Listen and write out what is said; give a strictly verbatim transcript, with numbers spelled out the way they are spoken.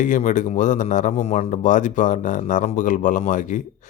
லேகியம் எடுக்கும்போது அந்த நரம்பு மண்ட பாதிப்பான நரம்புகள் பலமாகி.